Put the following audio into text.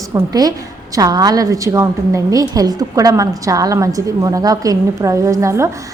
చేసుకుంటే చాలా రుచిగా ఉంటుందండి. హెల్త్కి కూడా మనకు చాలా మంచిది. మునగాకు ఎన్ని ప్రయోజనాలు.